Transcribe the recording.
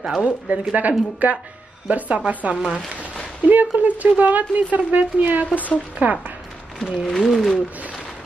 Tahu, dan kita akan buka bersama-sama. Ini aku lucu banget nih serbetnya, aku suka. Nih.